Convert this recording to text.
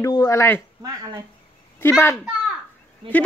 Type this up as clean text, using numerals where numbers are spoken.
ดูอะไร มาอะไร ที่บ้าน ที่